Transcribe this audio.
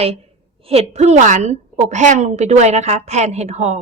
เห็ดผึ้งหวานอบแห้งลงไปด้วยนะคะ แทนเห็ดหอม